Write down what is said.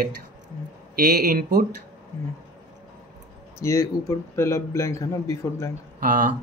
A input. ये ऊपर पहला ब्लैंक है ना, बिफोर ब्लैंक। हाँ।